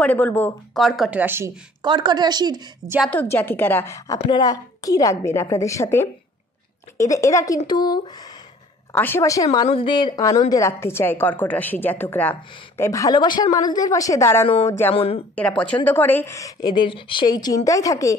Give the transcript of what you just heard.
পরে বলবো কর্কট রাশি। কর্কট রাশির জাতক জাতিকারা আপনারা কি রাখবেন আপনাদের সাথে? এরা কিন্তু আশেপাশের মানুষদের আনন্দে রাখতে চায় কর্কট রাশির জাতকরা। তাই ভালোবাসার মানুষদের পাশে দাঁড়ানো যেমন এরা পছন্দ করে, এদের সেই চিন্তাই থাকে।